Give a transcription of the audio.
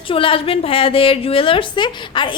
চলে আসবেন ভাইয়াদের জুয়েলার্সে। আর।